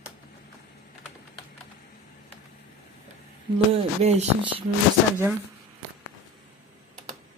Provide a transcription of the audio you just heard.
Ve şimdi göstereceğim.